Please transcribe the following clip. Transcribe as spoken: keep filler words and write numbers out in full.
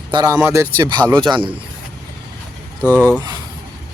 তারা আমাদের চেয়ে ভালো জানেন। তো।